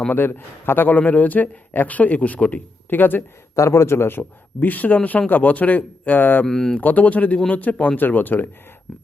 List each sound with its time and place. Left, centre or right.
0.1 s a man's voice: left
3.5 s speech: left
4.2 s a man's voice: left
6.4 s speech: centre
6.7 s a man's voice: left